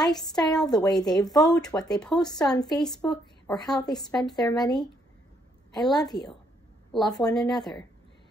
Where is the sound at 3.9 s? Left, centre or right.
Centre.